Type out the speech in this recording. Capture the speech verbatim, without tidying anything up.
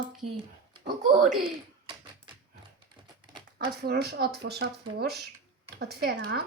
Oki. O góry. Otwórz, otwórz, otwórz. Otwieram.